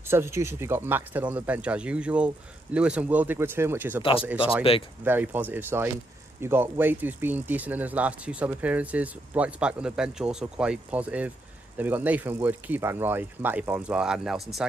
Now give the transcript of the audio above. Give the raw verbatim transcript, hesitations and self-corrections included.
Substitutions, we got Max Ted on the bench as usual. Lewis and Wildig return, which is a positive That's- that's sign. big. Very positive sign. You got Wade, who's been decent in his last two sub appearances. Bright's back on the bench, also quite positive. Then we got Nathan Wood, Keban Rai, Matty Bondswell and Nelson Sang.